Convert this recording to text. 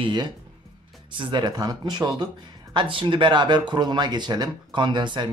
Sizlere tanıtmış olduk. Hadi şimdi beraber kuruluma geçelim. Kondenser.